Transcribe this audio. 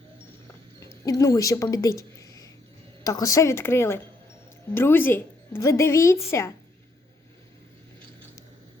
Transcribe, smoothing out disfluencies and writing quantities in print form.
Одного ще побідить. Так, усе відкрили. Друзі, ви дивіться.